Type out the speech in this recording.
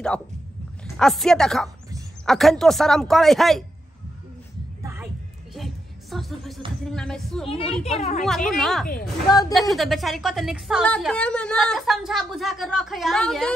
रहू। आ से देखब अखन तो शरम करै है। दाइ ये ससुर भैंसुर छथिन अंगना में मुड़ी पर नुआ लू ना। देखियौ त बेचारी कते नीक सास ये, कते समझा बुझा के रखै। आइए।